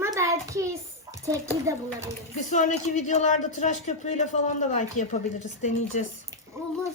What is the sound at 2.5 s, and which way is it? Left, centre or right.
Speech, left.